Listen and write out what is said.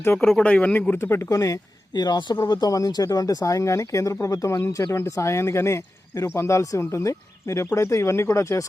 ప్రతి ఒక్కరు కూడా ఇవన్నీ గుర్తుపెట్టుకొని ఈ రాష్ట్ర ప్రభుత్వం అందించేటువంటి సాయం కానీ, కేంద్ర ప్రభుత్వం అందించేటువంటి సాయాన్ని కానీ మీరు పొందాల్సి ఉంటుంది. మీరు ఎప్పుడైతే ఇవన్నీ కూడా